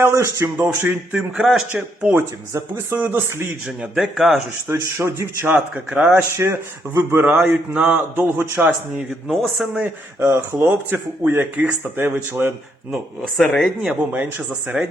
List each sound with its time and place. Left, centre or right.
0.0 s speech: right
0.6 s speech: right
2.1 s speech: right
3.0 s speech: right
3.9 s speech: centre
4.7 s speech: right
5.5 s speech: centre
6.3 s speech: right
7.3 s speech: centre
9.8 s speech: right
13.3 s speech: centre
14.7 s speech: right